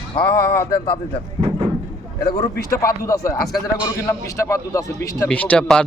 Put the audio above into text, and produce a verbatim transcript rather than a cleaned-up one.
হ্যাঁ হ্যাঁ হ্যাঁ দেন, তাতে দেন। এটা গরু বিশটা পাত দুধ আছে। আজকে যেটা গরু কিনলাম বিশটা পাত দুধ আছে, বিশটা। বিশটা পার।